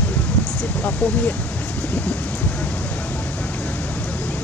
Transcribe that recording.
ពោះងាក។